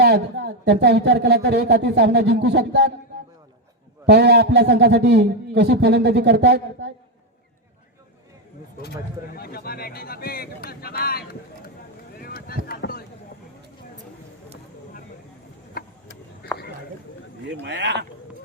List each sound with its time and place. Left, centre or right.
0.0 s a man's voice: right
4.0 s a man's voice: right
9.3 s speech: left
12.2 s a sound: left
15.7 s a sound: left
17.6 s a man's voice: right